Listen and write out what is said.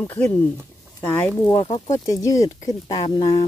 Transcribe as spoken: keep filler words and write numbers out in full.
ขึ้นสายบัวเขาก็จะยืดขึ้นตามน้